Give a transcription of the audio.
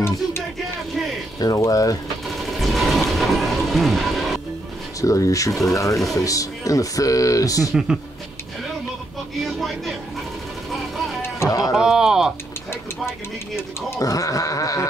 In a way. See, look, you shoot the guy right in the face. In the face. And that motherfucker is right there. Got him. Take the bike and meet me at the car.